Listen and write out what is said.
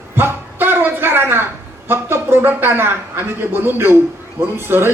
फक्त रोजगार आणा, फक्त प्रोडक्ट आणा, आम्ही ते बनवून देऊ. म्हणून सर.